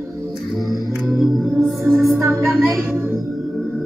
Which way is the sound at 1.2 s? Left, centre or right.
Centre.